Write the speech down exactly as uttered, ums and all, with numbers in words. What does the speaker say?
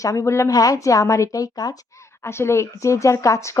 আমি বললাম হ্যাঁ, যে আমার এটাই কাজ, আসলে যে যার কাজ।